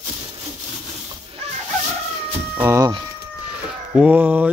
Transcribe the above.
아, 우와.